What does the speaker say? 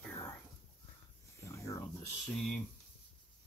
Down here on this seam.